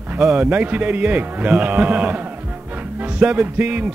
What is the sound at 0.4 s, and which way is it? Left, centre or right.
Speech, right.